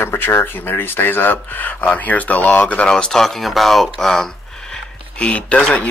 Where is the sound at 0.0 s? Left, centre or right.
Left.